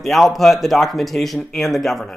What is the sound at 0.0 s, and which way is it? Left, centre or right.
Speech, centre.